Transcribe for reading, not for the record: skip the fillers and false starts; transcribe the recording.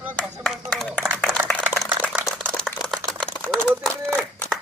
ಗೊತ್ತಿಲ್ರಿ.